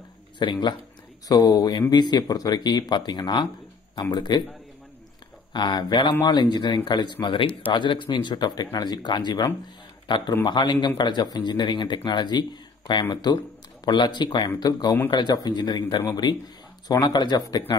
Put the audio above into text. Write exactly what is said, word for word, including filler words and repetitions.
சரிங்களா? So எம்பிசியை பொறுத்த வரைக்கும் பார்த்தீங்கன்னா நம்மளுக்கு Velammal engineering college Madurai, Rajalakshmi institute of technology Kanchipuram, doctor Mahalingam college of engineering and technology Coimbatore, Pollachi Coimbatore, government college of engineering Dharmapuri, Sona college of technology.